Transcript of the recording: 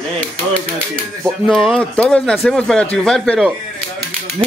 No, todos nacemos para triunfar, pero.